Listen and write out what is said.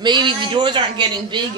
Maybe the doors aren't getting big.